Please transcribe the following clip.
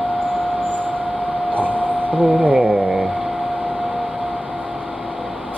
これね。